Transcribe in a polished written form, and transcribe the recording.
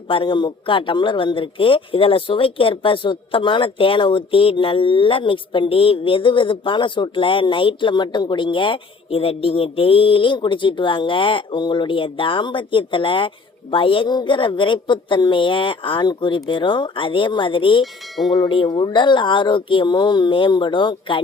பாருங்க, 3/4 டம்ளர் வந்திருக்கு. இதில் சுவைக்கேற்ப சுத்தமான தேனை ஊற்றி நல்லா மிக்ஸ் பண்ணி வெது வெதுப்பான சூட்டில் நைட்டில் மட்டும் குடிங்க. இதை நீங்கள் டெய்லியும் குடிச்சிட்டு வாங்க. உங்களுடைய தாம்பத்தியத்தில் பயங்கர விரைப்புத்தன்மையை ஆண் குறி பெறும். அதே மாதிரி உங்களுடைய உடல் ஆரோக்கியமும் மேம்படும்.